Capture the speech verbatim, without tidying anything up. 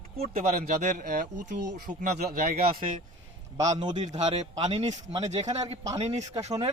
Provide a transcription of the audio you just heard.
করতে পারেন যাদের উঁচু শুকনা জায়গা আছে বা নদীর ধারে পানি নিস মানে যেখানে আর কি পানি নিষ্কাশনের।